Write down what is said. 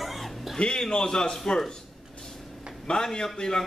He knows us first. ܡܢܝ ܝܕܥ ܠܢ